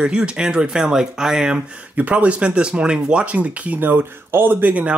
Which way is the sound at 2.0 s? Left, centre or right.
Right.